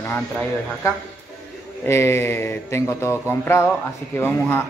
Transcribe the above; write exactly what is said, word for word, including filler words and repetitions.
Nos han traído desde acá. Eh, tengo todo comprado, así que vamos a